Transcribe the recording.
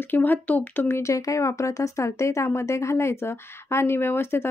किंवा तूप तुम्ही जे काही वापरत असाल ते त्यामध्ये घालायचं आणि व्यवस्थित.